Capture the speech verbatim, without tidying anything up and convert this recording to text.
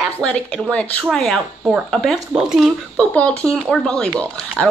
Athletic and want to try out for a basketball team, football team, or volleyball. I don't